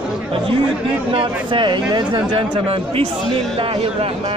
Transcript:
But you did not say, ladies and gentlemen, Bismillahir.